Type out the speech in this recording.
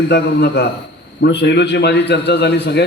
चिंता करू नका. म्हणून शैलूची माझी चर्चा झाली सगळ्या.